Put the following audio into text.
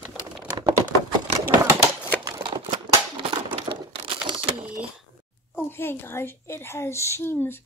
Now, see. Okay, guys, it has seams.